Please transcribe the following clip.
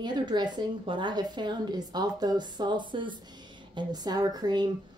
Any other dressing, what I have found is all those salsas and the sour cream.